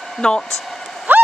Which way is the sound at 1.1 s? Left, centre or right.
Right.